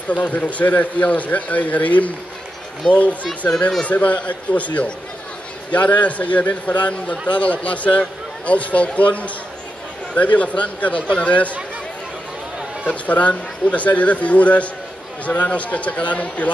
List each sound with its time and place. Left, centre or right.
0.1 s speech: left
3.3 s speech: centre
3.8 s a man's voice: left
12.8 s a man's voice: left